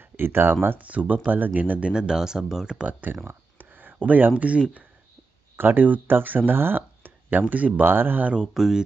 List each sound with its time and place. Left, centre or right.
0.0 s speech: right
8.4 s speech: centre